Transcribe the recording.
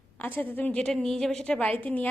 আচ্ছা, তো তুমি যেটা নিয়ে যাবে সেটা বাড়িতে নিয়ে।